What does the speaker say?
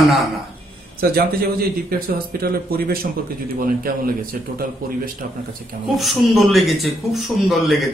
না না। স্যার, জানতে চাইবো যে ডিপিআরসি হসপিটালের পরিবেশ সম্পর্কে যদি বলেন, কেমন লেগেছে? টোটাল পরিবেশটা আপনার কাছে কেমন? খুব সুন্দর লেগেছে, খুব সুন্দর লেগেছে।